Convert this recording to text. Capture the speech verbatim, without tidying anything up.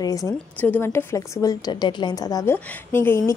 Racing. So இது வந்துட்டு flexible deadlines, அதாவது நீங்கள் இன்றைக்கி.